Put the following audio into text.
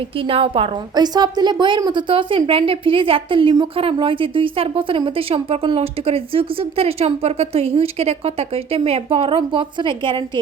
কি নাও পারো। ওই সব দিলে বইয়ের মতো তহসিন ব্র্যান্ডের ফ্রিজ এত লিমো খারাপ লয় যে 2-4 বছরের মধ্যে সম্পর্ক নষ্ট করে যুগ যুগ ধরে সম্পর্ক তুই হিউজ করে কথা কইতে মেয়ে 12 বছরের গ্যারান্টি।